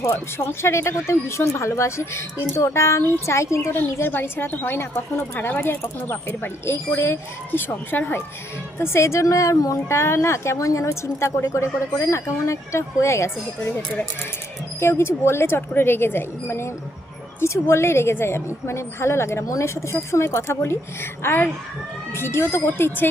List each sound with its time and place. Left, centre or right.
0.3 s a woman's voice: left
3.9 s a woman's voice: left
8.8 s a woman's voice: left
14.8 s a woman's voice: left